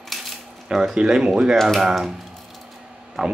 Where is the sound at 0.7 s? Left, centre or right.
Centre.